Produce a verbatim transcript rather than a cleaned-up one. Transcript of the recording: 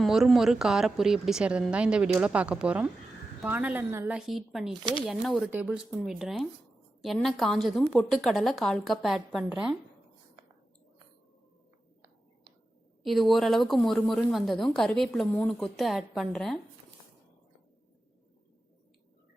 மொறு மொறு காரப்பூரி எப்படி செய்கிறதுன்னு தான் இந்த வீடியோவில் பார்க்க போகிறோம். வாணலை நல்லா ஹீட் பண்ணிவிட்டு எண்ணெய் ஒரு டேபிள் ஸ்பூன் விடுறேன். எண்ணெய் காஞ்சதும் பொட்டுக்கடலை கால் கப் ஆட் பண்ணுறேன். இது ஓரளவுக்கு மொறு மொறுன்னு வந்ததும் கருவேப்பிலை மூணு கொத்து ஆட் பண்ணுறேன்.